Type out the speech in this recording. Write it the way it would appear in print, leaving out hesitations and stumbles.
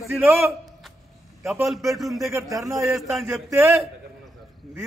Double bedroom దగ్గర ధర్నా చేస్తా అని చెప్తే.